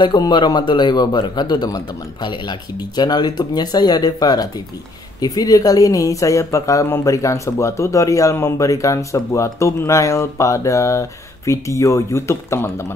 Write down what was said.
Assalamualaikum warahmatullahi wabarakatuh teman-teman. Balik lagi di channel YouTube-nya saya, Devara TV. Di video kali ini saya bakal memberikan sebuah tutorial, memberikan sebuah thumbnail pada video YouTube teman-teman.